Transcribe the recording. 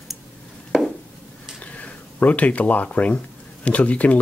Rotate the lock ring until you can